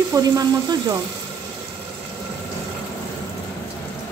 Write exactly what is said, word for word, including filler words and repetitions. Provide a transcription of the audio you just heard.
পরিমাণ মতো জল।